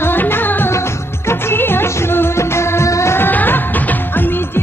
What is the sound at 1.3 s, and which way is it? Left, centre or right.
Music of bollywood, left.